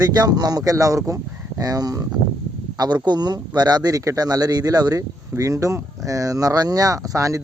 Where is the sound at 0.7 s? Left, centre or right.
Right.